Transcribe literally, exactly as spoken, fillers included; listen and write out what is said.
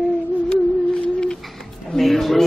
I made you.